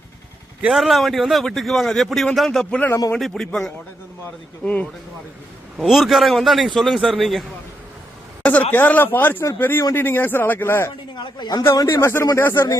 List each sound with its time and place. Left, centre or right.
0.7 s a man's voice: centre
4.6 s a man's voice: centre
5.7 s a man's voice: centre
8.4 s speech: left
11.1 s speech: left
11.9 s speech: left
12.4 s speech: left